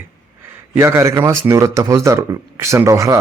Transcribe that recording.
या कार्यक्रमास निवृत्त फौजदार किसनराव हराळ.